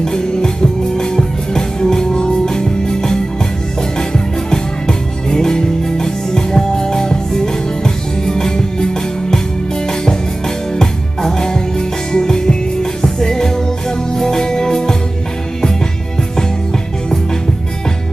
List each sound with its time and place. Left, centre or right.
0.0 s music: centre
10.8 s music: centre